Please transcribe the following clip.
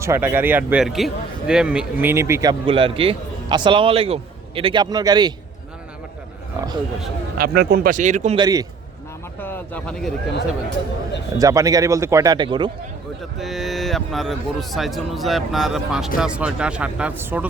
ছয়টা গাড়ি আটবে আর কি, যে মিনি পিক আপগুলো আর কি। আসসালামু আলাইকুম, এটা কি আপনার গাড়ি? না না, আমারটা না, আমারটা ওই পাশে। আপনার কোন পাশে? এরকম গাড়ি? না, আমারটা জাপানি গাড়ি, কেম সেভেন। জাপানি গাড়ি বলতে কয়টা আটে গরু? ওইটাতে আপনার গরুর সাইজ অনুযায়ী আপনার 5টা, 6টা, 7টা, ছোট।